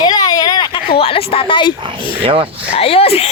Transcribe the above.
Yan na, nakakuha na si tatay. Ayos. Ayos.